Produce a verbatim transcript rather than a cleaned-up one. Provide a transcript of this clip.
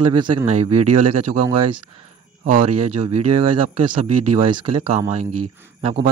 फिर से एक नई वीडियो लेकर चुका हूँ गाइस, और ये जो वीडियो है गाइस आपके सभी डिवाइस के लिए काम आएंगी। मैं आपको।